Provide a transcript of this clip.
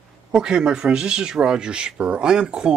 Okay, my friends, this is Roger Spurr. I am calling.